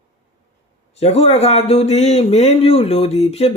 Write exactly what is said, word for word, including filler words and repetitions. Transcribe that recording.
ယခုအခါသူသည်မင်းပြုလိုသည်ဖြစ်။